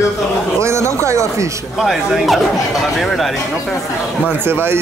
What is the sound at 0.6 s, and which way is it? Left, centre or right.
Speech, right.